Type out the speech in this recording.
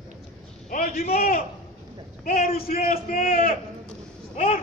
Άγημα! Παρουσιάστε!